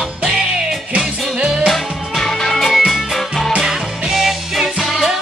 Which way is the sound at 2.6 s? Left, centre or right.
Centre.